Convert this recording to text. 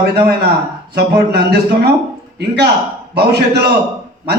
విధమైన సపోర్ట్ని అందిస్తున్నాం. ఇంకా భవిష్యత్తులో.